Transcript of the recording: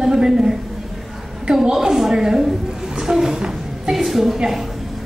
Never been there. You can walk on water though. It's cool. I think it's cool, yeah.